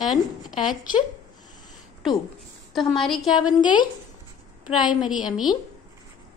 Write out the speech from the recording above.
NH2। तो हमारी क्या बन गई? Primary amine.